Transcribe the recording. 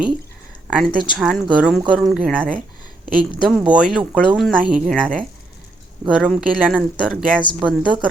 आणि ते छान गरम करून घेणार आहे. एकदम बॉईल उकळवून नाही घेणार आहे. गरम केल्यानंतर गॅस बंद.